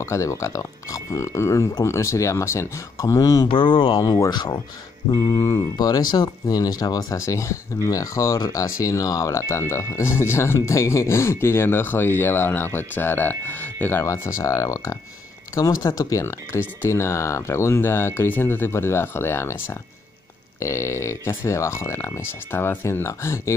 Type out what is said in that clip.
Boca de bocado. Sería más en como un perro a un hueso. Por eso tienes la voz así. Mejor así no habla tanto. John te guiña un ojo y lleva una cuchara de garbanzos a la boca. ¿Cómo está tu pierna? Cristina pregunta, acariciándote por debajo de la mesa. ¿Qué hace debajo de la mesa? Estaba haciendo.